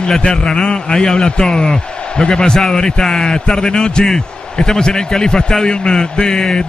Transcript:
Inglaterra, ¿no? Ahí habla todo lo que ha pasado en esta tarde-noche. Estamos en el Khalifa Stadium de